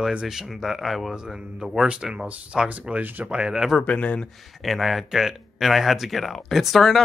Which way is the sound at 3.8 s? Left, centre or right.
Left.